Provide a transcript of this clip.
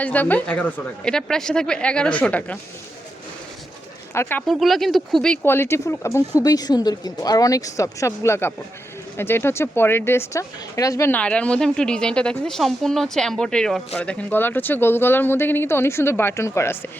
থাকবে 1100 টাকা। এটা প্রাইসটা থাকবে 1100 টাকা। আর কাপড়গুলো কিন্তু খুবই কোয়ালিটিফুল এবং খুবই সুন্দর কিন্তু, আর অনেক সফট সবগুলা কাপড়। এই যে এটা হচ্ছে পরের ড্রেসটা, এটা আসবে নায়রার মধ্যে। আমি একটু ডিজাইনটা দেখাচ্ছি, সম্পূর্ণ হচ্ছে এমব্রয়ডারি ওয়ার্ক করা। দেখেন গলাটা হচ্ছে গোল গলার মধ্যে, এখানে কিন্তু অনেক সুন্দর বাটন করা আছে।